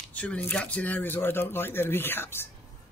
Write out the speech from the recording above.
Swimming in gaps in areas where I don't like there to be gaps.